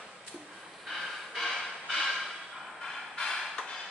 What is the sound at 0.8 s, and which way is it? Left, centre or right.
Snort, centre.